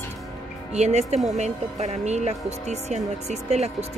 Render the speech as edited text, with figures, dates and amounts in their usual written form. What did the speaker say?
Y en este momento para mí la justicia no existe, la justicia.